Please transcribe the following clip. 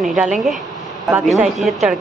नहीं डालेंगे, बाकी सारी चीज़ें तड़के।